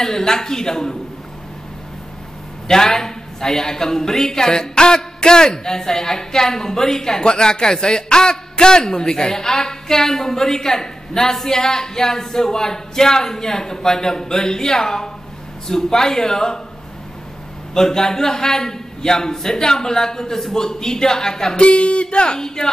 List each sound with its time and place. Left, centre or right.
0.0 s a woman's voice: centre
2.7 s a woman's voice: centre
17.7 s a woman's voice: centre
20.6 s speech: centre
21.5 s speech: left